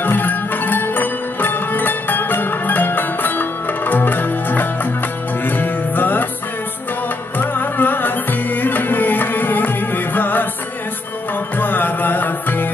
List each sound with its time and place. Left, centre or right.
0.0 s music: left
7.3 s music: left
11.5 s music: left